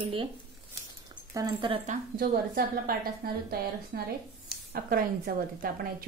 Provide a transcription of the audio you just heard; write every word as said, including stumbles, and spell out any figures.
केली आहे. त्यानंतर आता जो वरचा आपला पार्ट असणार आहे तयार असणार आहे अकरा इंचावरती, तर आपण याची.